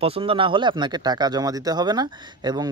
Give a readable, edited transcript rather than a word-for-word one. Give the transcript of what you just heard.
পছন্দ না হলে আপনাকে টাকা জমা দিতে হবে না এবং